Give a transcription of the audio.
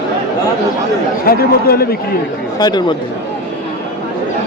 60-এর মধ্যে হলে বিক্রি হবে। 60-এর মধ্যে।